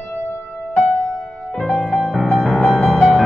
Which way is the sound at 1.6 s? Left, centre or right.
Centre.